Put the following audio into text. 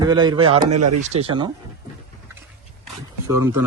2020 6 నెలల రిజిస్ట్రేషన్ షోరూమ్తో.